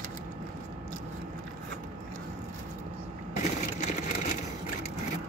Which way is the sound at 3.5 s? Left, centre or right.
Left.